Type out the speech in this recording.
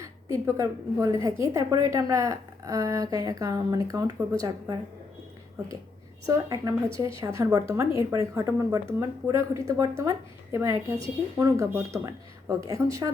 তিন প্রকার বলে থাকি, তারপরে এটা আমরা মানে কাউন্ট করবো চার প্রকার। ওকে, সো এক নম্বর হচ্ছে সাধারণ বর্তমান, এরপরে ঘটমান বর্তমান, পুরাঘটিত বর্তমান এবং একটা হচ্ছে কি অনুজ্ঞা বর্তমান। ওকে, এখন।